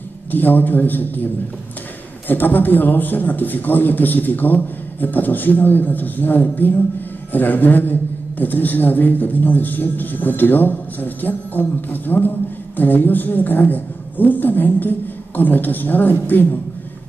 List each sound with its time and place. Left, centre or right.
0.3 s a man's voice: left
2.2 s a man's voice: left